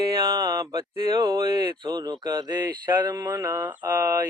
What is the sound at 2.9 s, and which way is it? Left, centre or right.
Mantra, right.